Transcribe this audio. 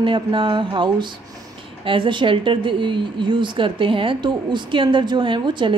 अपना house as a shelter use करते हैं, तो उसके अंदर जो है वो चले।